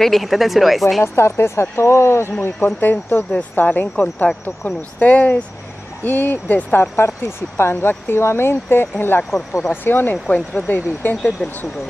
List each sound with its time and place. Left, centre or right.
0.0 s speech: centre
1.0 s speech: left
2.4 s speech: left